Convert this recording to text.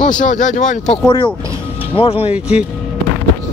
Ну все, дядя Ваня покурил, можно идти.